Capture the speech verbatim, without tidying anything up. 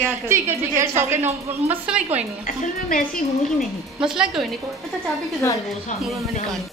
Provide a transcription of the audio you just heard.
ठीक है ठीक है, it's okay, no मसला ही कोई नहीं है। असल में मैं ऐसी हूँ ही नहीं। मसला कोई नहीं। अच्छा चाबी किधर है? वो मैं निकाल।